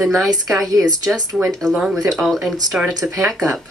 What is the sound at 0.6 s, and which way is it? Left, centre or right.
Speech, right.